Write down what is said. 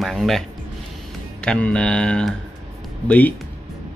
Mặn đây, canh bí.